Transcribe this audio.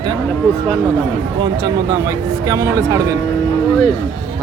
এটা? 55 দাম। 55 দাম হয়। কেমন হলে ছাড়বেন? ওই।